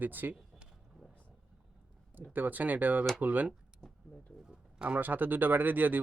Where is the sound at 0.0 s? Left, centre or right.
Right.